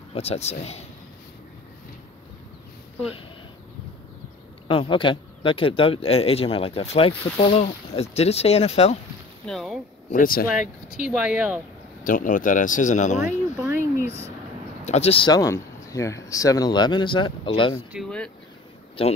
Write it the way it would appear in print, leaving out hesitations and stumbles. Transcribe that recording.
What's that say? What? Oh, okay. That AJ might like that. Flag football, though? Did it say NFL? No. What did it say? Flag TYL. Don't know what that is. Here's another one. Why are you buying these? I'll just sell them. Here. 7-Eleven, is that? 11? Just do it. Don't